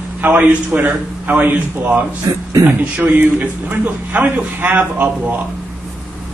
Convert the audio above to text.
How I use Twitter, how I use blogs. I can show you how many people have a blog?